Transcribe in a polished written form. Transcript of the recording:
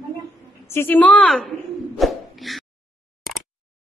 Sisi mo.